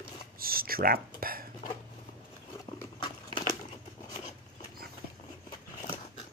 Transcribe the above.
Strap.